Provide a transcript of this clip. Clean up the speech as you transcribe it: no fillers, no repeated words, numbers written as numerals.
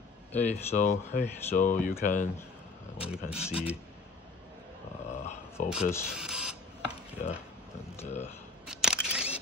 Hey, so you can see, focus, yeah, and.